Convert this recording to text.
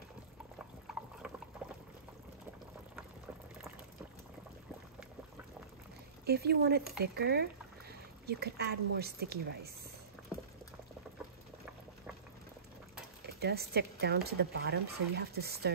If you want it thicker, you could add more sticky rice. It does stick down to the bottom, so you have to stir.